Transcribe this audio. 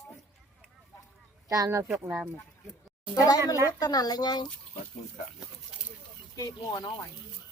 จานเราชกน้ำ ตัวใดมันลุดตัวนั้นเลยไง กีบงัวเนาะไหว